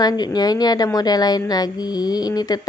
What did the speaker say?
Selanjutnya ini ada model lain lagi. Ini tetap